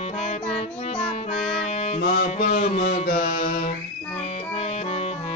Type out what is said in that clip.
प ध नि ध पा। म प म ग। म प।